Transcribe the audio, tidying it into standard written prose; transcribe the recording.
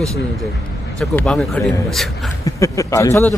신이 이제 자꾸 마음에 걸리는 거죠. 아니, 저는 좀.